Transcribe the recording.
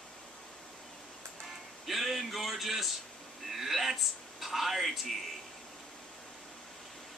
Get in, gorgeous. Let's party.